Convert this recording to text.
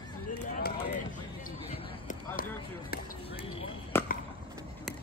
5-0-2.